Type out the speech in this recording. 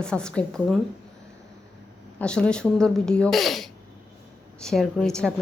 Subscribe করুন। আসলে সুন্দর ভিডিও শেয়ার করেছি।